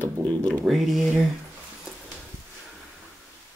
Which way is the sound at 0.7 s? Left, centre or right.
Centre.